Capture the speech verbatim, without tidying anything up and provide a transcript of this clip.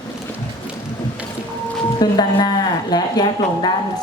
ขึ้นด้านหน้าและแยกลงด้าน